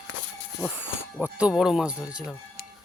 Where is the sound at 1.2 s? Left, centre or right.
Centre.